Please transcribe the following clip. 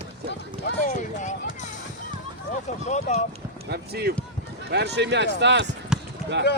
Спокойно. Носов, що там? Гравців. Перший м'яч, Стас. Да.